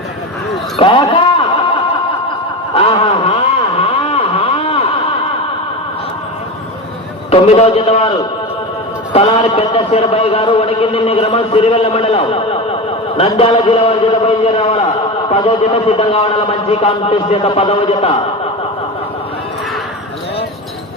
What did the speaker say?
కాకా! ఆహాహాహాహా. తొమ్మిదవ జత వారు తలారి పెద్ద శిరబాయి గారు, వడకింది గ్రామం, సిరివెల్ల మండలం, నంద్యాల జిల్లా వారి జత బయలుదేరి రావాలా. 10వ జత సిద్ధంగా ఉండాలి. మంచి కాంపిటీషన్ జత 10వ జత.